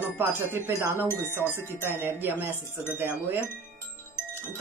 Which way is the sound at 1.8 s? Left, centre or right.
Right.